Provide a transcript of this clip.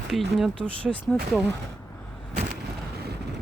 Піднято, щось не то.